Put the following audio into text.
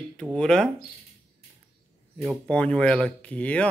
Leitura, eu ponho ela aqui, ó.